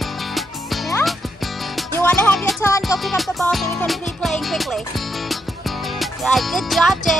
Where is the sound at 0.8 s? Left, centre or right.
Centre.